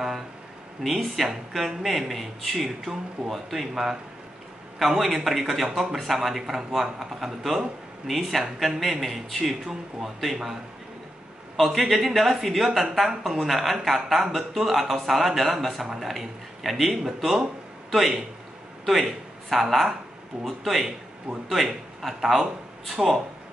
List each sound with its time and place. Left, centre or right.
0.8 s speech: centre
8.1 s speech: centre
11.6 s speech: centre
21.3 s a man's voice: right
22.0 s speech: centre